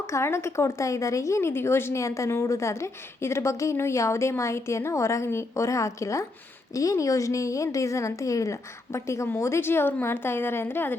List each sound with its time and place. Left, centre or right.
0.1 s a woman's voice: left